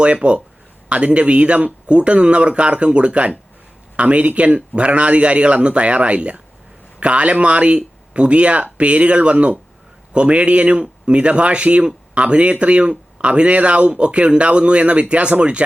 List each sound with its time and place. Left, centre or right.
0.0 s speech: right